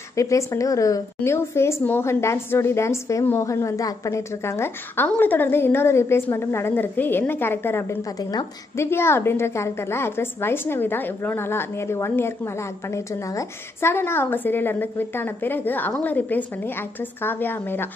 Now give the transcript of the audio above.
Replace பண்ணி ஒரு new face மோகன், டான்ஸ் ஜோடி டான்ஸ் ஃபேம் மோகன் வந்து ஆக்ட் பண்ணிட்டு இருக்காங்க. அவங்கள தொடர்ந்து இன்னொரு ரீப்ளேஸ்மெண்ட்டும் நடந்திருக்கு. என்ன கேரக்டர் அப்படின்னு பார்த்தீங்கன்னா திவ்யா அப்படின்ற கேரக்டர்ல ஆக்ட்ரஸ் வைஷ்ணவி தான் இவ்வளோ நாளாக நியர்லி 1 இயர்க்கு மேலே ஆக்ட் பண்ணிட்டு இருந்தாங்க. சடனாக அவங்க சீரியல்ல இருந்து குவிட் ஆன பிறகு அவங்கள ரீப்ளேஸ் பண்ணி ஆக்ட்ரஸ் காவ்யா அமேரா.